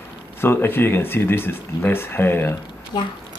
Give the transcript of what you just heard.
So actually you can see this is less hair. Yeah.